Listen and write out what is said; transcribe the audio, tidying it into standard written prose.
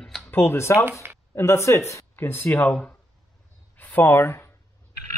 Pull this out, and that's it. You can see how far.